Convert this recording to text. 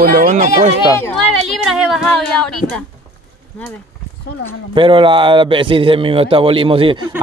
Donde vos no cuesta. 9 libras he bajado ya ahorita. 9. Pero si dice mi metabolismo, sí.